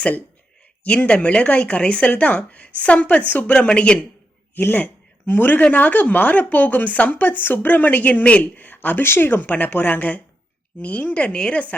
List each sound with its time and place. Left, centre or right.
0.9 s a woman's voice: left
2.0 s a woman's voice: left
4.5 s a man's voice: left
9.5 s a woman's voice: left